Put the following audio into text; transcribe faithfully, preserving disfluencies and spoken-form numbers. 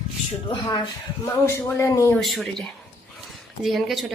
শুধু হাড়, মাংস বলে নেই ওর শরীরে। জিহানকে ছোট।